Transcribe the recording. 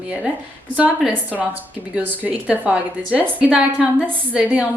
Bir yere. Güzel bir restoran gibi gözüküyor. İlk defa gideceğiz. Giderken de sizleri de yanımda